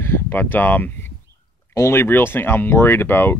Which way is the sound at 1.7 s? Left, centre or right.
Left.